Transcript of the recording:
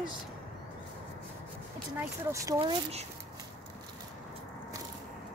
It's a nice little storage.